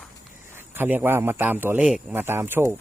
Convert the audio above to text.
เขาเรียกว่ามาตามตัวเลขมาตามโชค